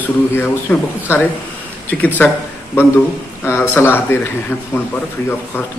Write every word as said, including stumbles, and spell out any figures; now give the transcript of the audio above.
शुरू हुई है, उसमें बहुत सारे चिकित्सक बंधु सलाह दे रहे हैं फ़ोन पर, free of cost.